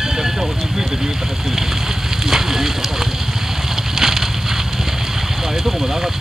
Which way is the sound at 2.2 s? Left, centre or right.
Centre.